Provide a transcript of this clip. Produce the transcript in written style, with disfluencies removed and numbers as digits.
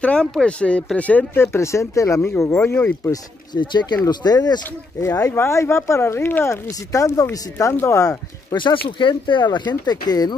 Pues presente el amigo Goyo y pues chéquenlo ustedes. Ahí va para arriba, visitando a, pues a su gente, a la gente que en